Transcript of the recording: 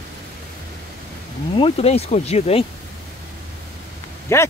Muito bem escondido, hein? Jack!